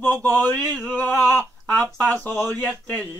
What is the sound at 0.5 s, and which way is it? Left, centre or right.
Speech, right.